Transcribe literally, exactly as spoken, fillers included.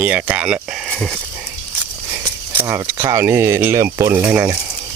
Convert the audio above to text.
มีอาการนะ ข้าวข้าวนี่เริ่มปนแล้วนะ